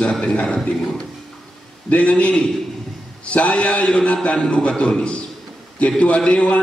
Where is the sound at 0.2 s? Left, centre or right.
Left.